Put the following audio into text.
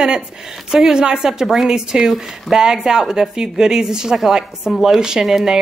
Minutes. So he was nice enough to bring these two bags out with a few goodies. It's just like some lotion in there.